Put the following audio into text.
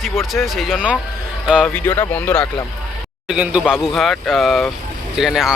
পড়ছে, সেই জন্য ভিডিওটা বন্ধ রাখলাম। কিন্তু বাবুঘাট, যেখানে।